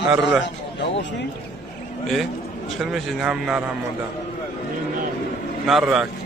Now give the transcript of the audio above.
Наррак. Чӣ хел мешид, ҳам нар, ҳам мода? Наррак.